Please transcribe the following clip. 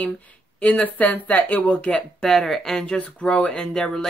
In the sense that it will get better and just grow, and their